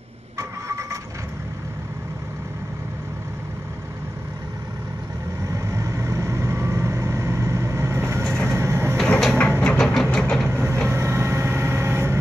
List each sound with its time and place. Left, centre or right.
0.4 s vehicle: right
5.5 s vehicle: right
8.2 s vehicle: centre
8.5 s vehicle: right
8.9 s a sound: centre
10.1 s vehicle: centre
10.5 s vehicle: right